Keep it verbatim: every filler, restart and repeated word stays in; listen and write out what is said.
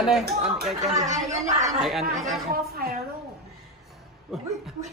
Ăn đây, ăn ăn ăn. Ăn ăn. Ăn. เข้าไฟแล้วลูก.